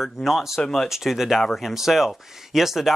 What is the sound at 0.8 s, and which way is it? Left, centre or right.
Speech, centre.